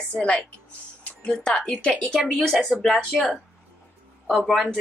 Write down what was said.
So like letak, it can be used as a blusher or bronzer.